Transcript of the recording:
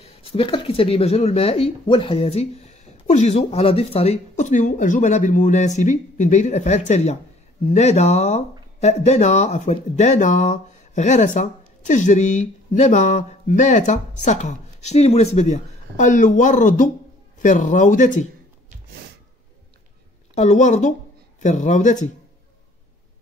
التطبيقات الكتابية مجال الماء والحياة. أنجز على دفتري، أتمم الجمل بالمناسب من بين الأفعال التالية: ندى، دنا، عفوا دنا، غرس، تجري، نما، مات، سقى. شنو المناسبة ديالها؟ الورد في الروضة، الورد في الروضة.